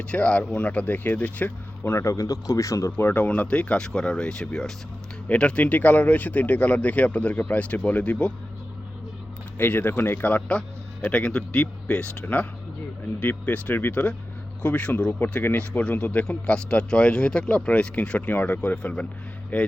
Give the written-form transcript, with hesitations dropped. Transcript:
আর ওড়নাটা দেখিয়ে দিচ্ছে, ওড়নাটাও কিন্তু খুবই সুন্দর, পুরোটা ওড়নাতেই কাজ করা রয়েছে ভিউয়ার্স। এটার তিনটি কালার রয়েছে, তিনটি কালার দেখে আপনাদেরকে প্রাইসটি বলে দিব। এই যে দেখুন এই কালারটা, এটা কিন্তু ডিপ পেস্ট না, ডিপ পেস্টের ভিতরে খুবই সুন্দর, উপর থেকে নিচ পর্যন্ত দেখুন কাজটা চয়েস হয়ে থাকলে আপনারা স্ক্রিনশট নিয়ে অর্ডার করে ফেলবেন। এই।